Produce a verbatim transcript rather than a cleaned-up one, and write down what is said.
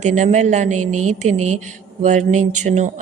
దినమెల్లా నీ నీతిని వర్ణించును.